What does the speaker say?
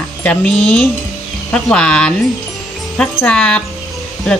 จะมีผักหวาน ผักสาบ แล้ว